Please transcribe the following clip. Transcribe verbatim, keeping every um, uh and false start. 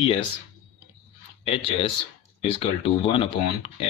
S H S is equal to one upon.